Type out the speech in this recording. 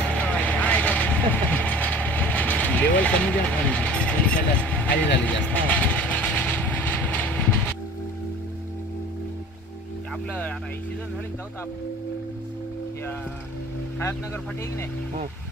Level कमी जास्त झाली, पलीकडं खाली झाली जास्त. आपलं आता सीझन झाले, जाऊ आपण या हयातनगर फाटे की नाही? हो.